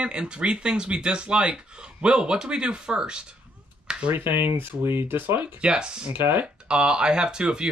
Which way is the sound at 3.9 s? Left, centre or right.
Right.